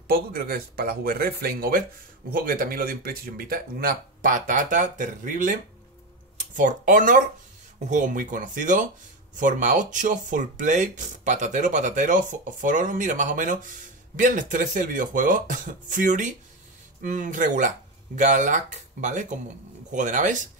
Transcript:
Poco, creo que es para las VR, Flame Over, un juego que también lo di en PlayStation Vita, una patata terrible. For Honor, un juego muy conocido. Forma 8, Full Play, patatero, patatero. For Honor, mira, más o menos. Viernes 13, el videojuego. Fury, regular. Galak, ¿vale? Como un juego de naves.